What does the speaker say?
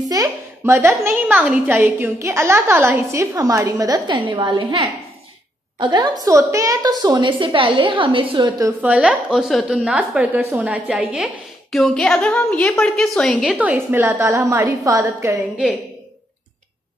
से मदद नहीं मांगनी चाहिए, क्योंकि अल्लाह ताला ही सिर्फ हमारी मदद करने वाले हैं। अगर हम सोते हैं तो सोने से पहले हमें सूरतुल फलक और सूरतुन नास पढ़कर सोना चाहिए, क्योंकि अगर हम ये पढ़ के सोएंगे तो इसमें अल्लाह ताला हमारी हिफाजत करेंगे।